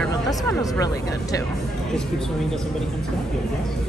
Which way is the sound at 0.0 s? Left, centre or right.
Centre.